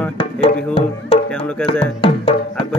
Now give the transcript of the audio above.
এই বিহু তেওঁলোকে যে আগবাঢ়ি।